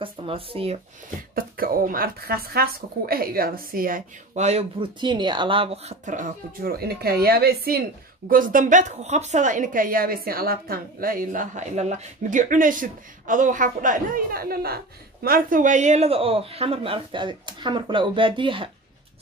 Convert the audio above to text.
Kasta mala siiyo dadka oo maaragta khaas khaaska ku ah igaa la siiyaay, waayo brotiin iyo alaabo khatar ah ku jiro. Inakaa yaabaysiin goos dambeedka ku qabsada, inakaa yaabaysiin alaabtan. Laa ilaaha ila Allah, migi cunaysid adoo waxaa ku dhaha laa ilaaha ila Allah. Maaragta waayeelada oo Xamar, maaragta adig Xamar kula oo baadiyaha.